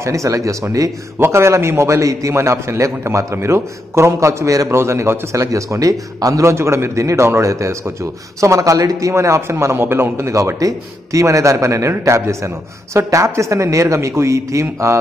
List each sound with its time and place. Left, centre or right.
0.0 s a man's voice: right